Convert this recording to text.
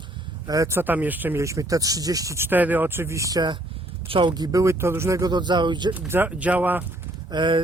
Co tam jeszcze mieliśmy? T-34 oczywiście, czołgi. Były to różnego rodzaju działa.